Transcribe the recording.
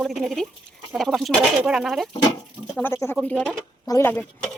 দিদি মেয়ে দিদি। দেখো বাসন মাজা হচ্ছে, এরপর রান্না হবে। তোমরা দেখতে থাকো ভিডিওটা, ভালোই লাগবে।